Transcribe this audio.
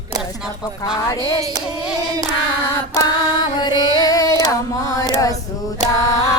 કૃષ્ણ પખાડે એના પાવ રે અમર સુદા.